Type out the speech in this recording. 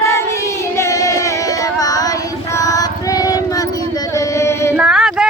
बाईसा प्रेम दिदले. नाग.